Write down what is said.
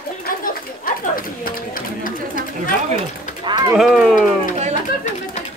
Attention, attention. Wow.